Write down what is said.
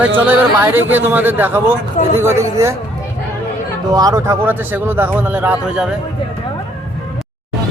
চলো এবার বাইরে গিয়ে তোমাদের দেখাবো এদিক ওদিক দিয়ে। তো আরও ঠাকুর আছে, সেগুলো দেখাবো, নাহলে রাত হয়ে যাবে।